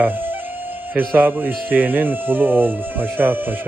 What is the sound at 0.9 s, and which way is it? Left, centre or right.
Speech, right.